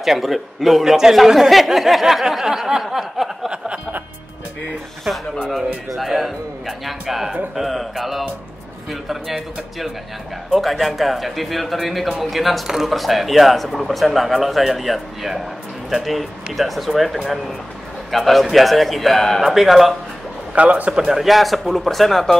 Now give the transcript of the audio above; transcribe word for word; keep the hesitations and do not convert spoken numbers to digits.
Chamber. Loh, loh kok sampe? Jadi, anu Pak Roni, saya nggak nyangka kalau filternya itu kecil, nggak nyangka. Oh, nggak nyangka. Jadi filter ini kemungkinan sepuluh persen. Iya, sepuluh persen lah kalau saya lihat. Iya. Jadi tidak sesuai dengan kapasitas uh, biasanya kita. Ya. Tapi kalau kalau sebenarnya sepuluh persen atau